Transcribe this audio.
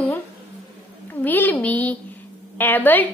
Will be able.